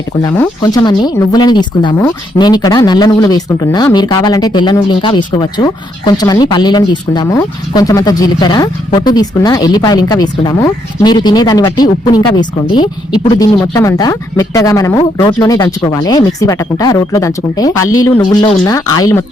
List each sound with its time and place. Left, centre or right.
0.2 s speech: centre
17.8 s speech: left
18.2 s speech: centre